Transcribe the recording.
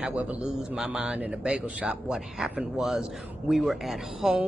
However, lose my mind in a bagel shop. What happened was we were at home.